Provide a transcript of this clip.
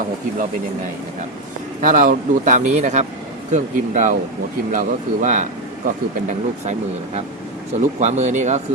หัวพิมพ์เราเป็นยังไงนะครับ ถ้าเราดูตามนี้นะครับ เครื่องพิมพ์เราหัวพิมพ์เราก็คือว่าก็คือเป็นดังรูปซ้ายมือนะครับ ส่วนรูปขวามือนี่ก็คือ